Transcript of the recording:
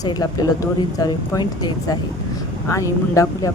साईडला आपल्याला 2 इंचावर एक पॉईंट द्यायचा आहे आणि मुंडाखोली.